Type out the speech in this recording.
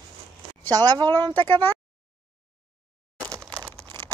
אפשר לעבור לממתק הבא?